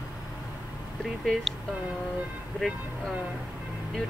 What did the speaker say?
Three-phase grid due.